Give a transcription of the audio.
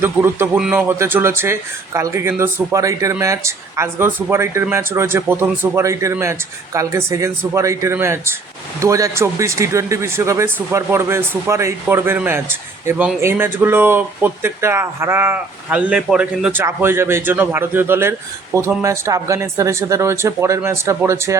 গুরুত্বপূর্ণ হতে চলেছে। কালকে কিন্তু সুপার এইটের ম্যাচ, আজকেও সুপার এইটের ম্যাচ রয়েছে, প্রথম সুপার এইটের ম্যাচ, কালকে সেকেন্ড সুপার এইটের ম্যাচ। 2024 টি-20 বিশ্বকাপের সুপার এইট পর্বের ম্যাচ এবং এই ম্যাচগুলো প্রত্যেকটা হারলে পরে কিন্তু চাপ হয়ে যাবে। এই জন্য ভারতীয় দলের প্রথম ম্যাচটা আফগানিস্তানের সাথে রয়েছে, পরের ম্যাচটা পড়েছে।